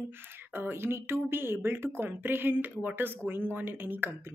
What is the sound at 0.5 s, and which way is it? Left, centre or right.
A woman's voice, right.